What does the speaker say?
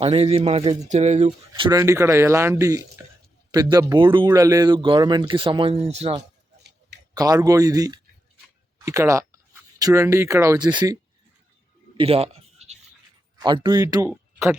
అనేది మనకైతే తెలియదు. చూడండి, ఇక్కడ ఎలాంటి పెద్ద బోర్డు కూడా లేదు. గవర్నమెంట్ కి సంబంధించిన కార్గో ఇది. ఇక్కడ చూడండి, ఇక్కడ వచ్చేసి ఇలా అటు ఇటు.